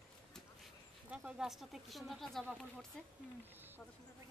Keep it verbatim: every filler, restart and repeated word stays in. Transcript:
দেখো ওই গাছটাতে কি সুন্দর একটা জবা ফুল ফুটছে, কত সুন্দর।